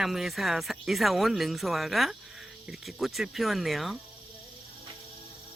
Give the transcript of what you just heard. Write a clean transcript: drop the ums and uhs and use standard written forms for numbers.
나무에 이사 온 능소화가 이렇게 꽃을 피웠네요.